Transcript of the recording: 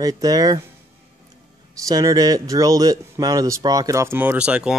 Right there. Centered it, drilled it, mounted the sprocket off the motorcycle.